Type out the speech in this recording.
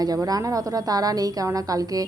যাবো। রান্নার অতটা তাড়া নেই, কেননা কালকে।